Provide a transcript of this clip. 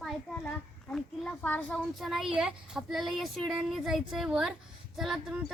पायथ्याला आणि किल्ला फारसा उंच नाहीये. आपल्याला या शिड्यांनी जायचंय वर. चला तर.